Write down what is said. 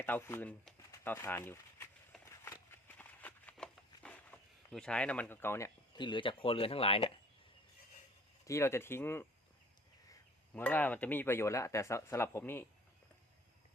เตาฟืนเตาถ่านอยู่ ดูใช้น้ำมันเก่าๆเนี่ยที่เหลือจากครัวเรือนทั้งหลายเนี่ย ที่เราจะทิ้ง เหมือนว่ามันจะไม่มีประโยชน์แล้ว แต่สำหรับผมนี่